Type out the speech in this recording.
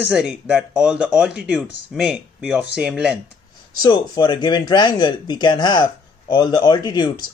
Necessary that all the altitudes may be of same length. So for a given triangle, we can have all the altitudes.